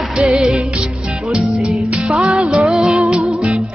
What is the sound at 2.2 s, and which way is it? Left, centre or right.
Music, centre.